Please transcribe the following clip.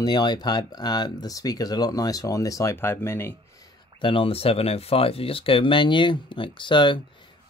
On the iPad, the speaker's a lot nicer on this iPad mini than on the 705. So you just go menu, like so.